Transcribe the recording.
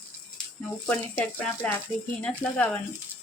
ને ઉપરની સાઈડ પણ આપણે આખરી ઘી નથી લગાવવાનું.